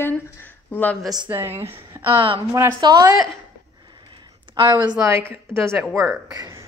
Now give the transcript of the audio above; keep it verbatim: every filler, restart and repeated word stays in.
Love this thing. Um, when I saw it, I was like, does it work?